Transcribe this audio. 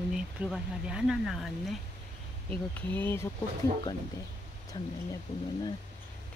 불가사리 하나 나왔네. 이거 계속 꽃 필 건데 작년에 보면은.